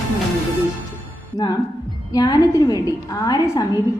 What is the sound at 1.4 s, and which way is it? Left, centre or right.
A woman's voice, centre.